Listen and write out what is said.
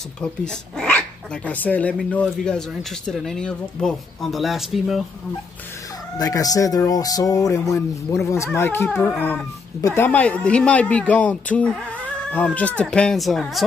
Some puppies. Like I said, let me know if you guys are interested in any of them. Well, on the last female. Like I said, they're all sold, and when one of them's my keeper, but he might be gone too. Just depends on.